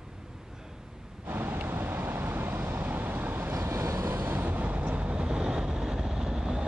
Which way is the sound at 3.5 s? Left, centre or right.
Right.